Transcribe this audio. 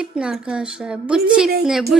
Ne arkadaşlar? Bu tip ne? Bu